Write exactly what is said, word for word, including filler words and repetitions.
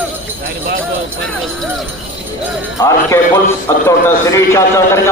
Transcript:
RK bulls Attota Sirisha Chowdary.